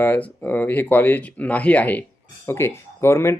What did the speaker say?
हे कॉलेज नाही आहे. Okay, government.